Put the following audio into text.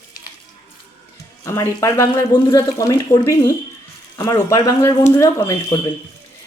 আমার এপার বাংলার বন্ধুরা তো কমেন্ট করবেনই, আমার ওপার বাংলার বন্ধুরাও কমেন্ট করবেন।